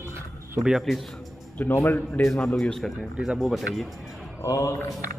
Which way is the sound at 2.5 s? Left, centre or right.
Centre.